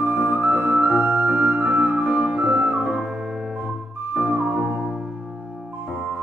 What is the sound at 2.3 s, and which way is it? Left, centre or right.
Flute, right.